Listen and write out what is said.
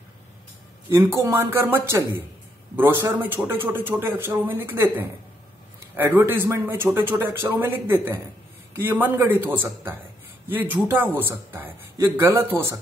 इनको मानकर मत चलिए। ब्रोशर में छोटे छोटे छोटे अक्षरों में लिख देते हैं, एडवर्टीजमेंट में छोटे छोटे अक्षरों में लिख देते हैं कि ये मनगढ़ित हो सकता है, ये झूठा हो सकता है, ये गलत हो सकता है।